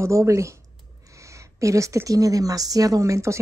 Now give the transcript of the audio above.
Doble. Pero este tiene demasiado aumento.